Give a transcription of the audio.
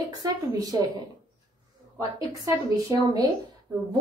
61 विषय हैं और 61 विषयों में वो।